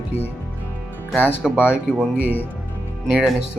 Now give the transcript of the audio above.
క్రాస్గా బావికి వంగి నీడనిస్తుంది.